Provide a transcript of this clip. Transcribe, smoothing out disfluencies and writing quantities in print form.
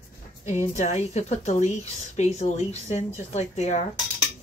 And you could put the leaves, basil leaves in just like they are.